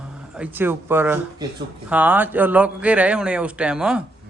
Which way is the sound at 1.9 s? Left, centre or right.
Centre.